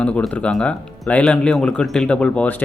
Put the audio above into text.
வந்து கொடுத்துருக்காங்க. லைலாண்ட்லேயே உங்களுக்கு டில்டபிள் பவர்.